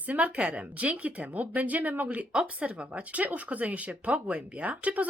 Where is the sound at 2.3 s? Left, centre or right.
Right.